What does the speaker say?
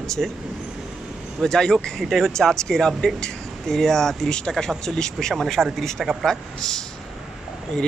হচ্ছে। তবে যাই হোক, এটাই হচ্ছে আজকের আপডেট। 30 টাকা 47 পয়সা, মানে 30.5 টাকা প্রায়। এই।